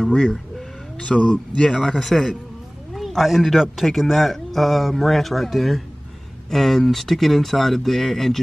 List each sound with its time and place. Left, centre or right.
0.0 s a man's voice: centre
3.1 s speech: centre